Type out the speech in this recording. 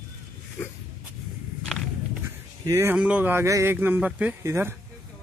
ये हम लोग आ गए एक नंबर पे इधर।